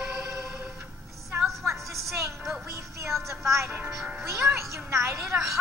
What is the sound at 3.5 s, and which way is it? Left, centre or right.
Music, right.